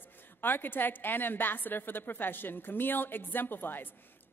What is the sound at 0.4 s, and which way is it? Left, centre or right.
A woman's voice, left.